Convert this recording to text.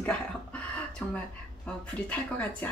정말 불이 탈 것 같지.